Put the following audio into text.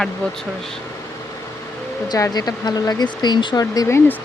8 বছর। তো যার যেটা ভালো লাগে স্ক্রিনশট দিবেন।